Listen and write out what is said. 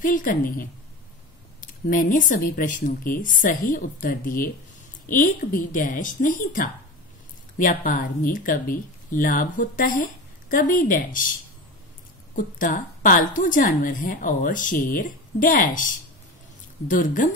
Fill करने हैं। मैंने सभी प्रश्नों के सही उत्तर दिए, एक भी डैश नहीं था। व्यापार में कभी लाभ होता है, कभी डैश। कुत्ता पालतू जानवर है और शेर डैश। दुर्गम।